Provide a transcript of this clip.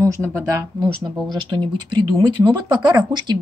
Нужно бы, да, нужно бы уже что-нибудь придумать. Но вот пока ракушки